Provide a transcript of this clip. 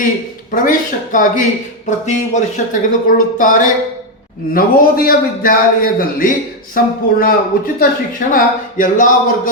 ಪ್ರವೇಶಕ್ಕಾಗಿ ಪ್ರತಿ ವರ್ಷ ತೆಗೆದುಕೊಳ್ಳುತ್ತಾರೆ. ನವೋದಯ ವಿದ್ಯಾಲಯದಲ್ಲಿ ಸಂಪೂರ್ಣ ಉಚಿತ ಶಿಕ್ಷಣ ಎಲ್ಲ ವರ್ಗದ.